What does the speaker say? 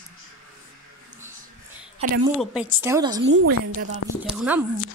Hänen mulla petstä, otas muuten tätä videona.